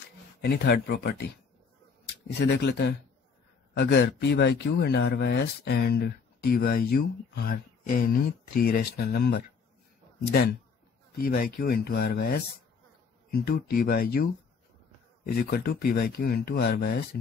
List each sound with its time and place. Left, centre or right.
0.4 s speech: left
2.3 s speech: left
11.1 s speech: left